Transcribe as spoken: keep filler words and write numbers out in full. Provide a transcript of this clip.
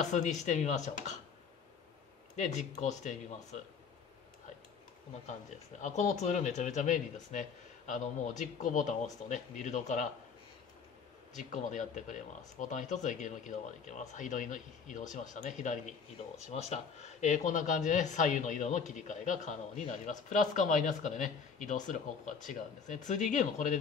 スにしてみましょうか。で、実行してみます。はい。こんな感じですね。あ、このツールめちゃめちゃ便利ですね。あの、もう実行ボタンを押すとね、ビルドから実行までやってくれます。ボタン一つでゲーム起動までいけます。移動に移動しましたね。左に移動しました。えー、こんな感じでね、左右の移動の切り替えが可能になります。プラスかマイナスかでね、移動する方向が違うんですね。ツーディーゲームこれで。